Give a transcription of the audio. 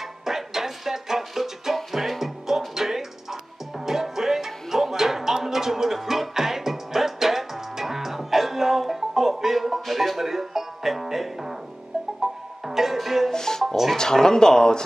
Break dance status ដូចជាកុកមេកុកមេកុកវេកុកវេអំនៅជាមួយនឹងខ្លួនឯងមែនទេ Hello ពួកពីលមករៀមករៀ Hey hey គេដៀ 잘한다.